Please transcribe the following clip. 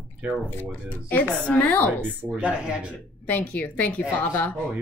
terrible it is. It smells. Right before Got a hatchet. Thank you. Thank you, Father. Oh,